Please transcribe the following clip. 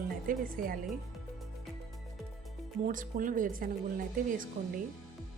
అయితే వేసేయాలి. 3 స్పూన్లు వేరుశెనగ గుళ్ళను అయితే వేసుకోండి.